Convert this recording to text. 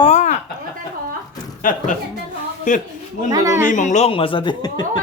โอ้ตาทอโอ้ยตาทอ มันบ่มีหมองลงว่าซั่นติ โอ้